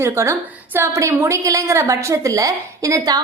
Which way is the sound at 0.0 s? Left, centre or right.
Right.